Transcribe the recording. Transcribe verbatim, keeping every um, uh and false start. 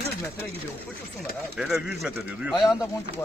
yüz metre gidiyor. Uçursunlar abi. Beyler yüz metre diyor, duyuyorsun. Ayağında boncuk var.